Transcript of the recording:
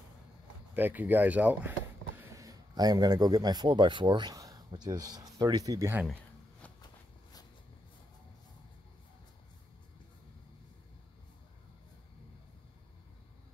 Back you guys out. I am going to go get my 4x4, which is 30 feet behind me.